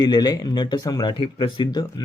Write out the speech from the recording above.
लिहिलेलं आहे. नटसम्राट हे प्रसिद्ध.